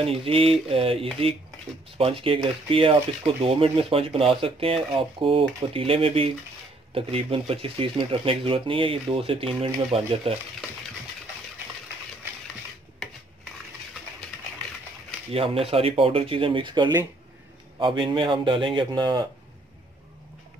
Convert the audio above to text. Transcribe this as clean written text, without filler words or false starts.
Easy sponge cake recipe है। आप इसको 2 मिनट में स्पंज बना सकते हैं। आपको पतीले में भी तकरीबन 25-30 मिनट रखने की ज़रूरत नहीं है, ये 2 से 3 मिनट में बन जाता है। ये हमने सारी पाउडर चीज़ें मिक्स कर ली। अब इनमें हम डालेंगे अपना।